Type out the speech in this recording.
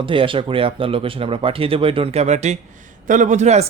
মধ্যেই আশা করি আপনার লোকেশন আমরা পাঠিয়ে দেবো এই ড্রোন ক্যামেরাটি। তাহলে বন্ধুরা, আজকে।